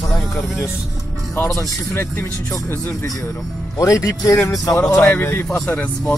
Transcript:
Yukarı biliyorsun. Pardon, küfür ettiğim için çok özür diliyorum. Orayı bipleyelim lütfen. Batuhan Bey. Oraya bir bip atarız.